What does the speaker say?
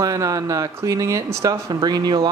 Plan on cleaning it and stuff and bringing you along.